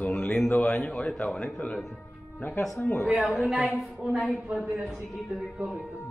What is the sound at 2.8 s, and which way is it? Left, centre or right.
Speech, left.